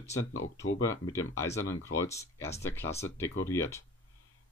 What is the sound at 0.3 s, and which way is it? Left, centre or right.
Speech, left.